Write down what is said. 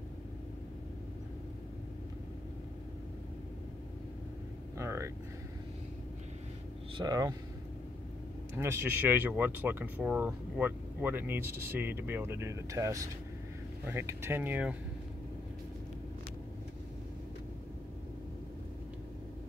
Alright, so and this just shows you what it's looking for, what it needs to see to be able to do the test. I hit continue.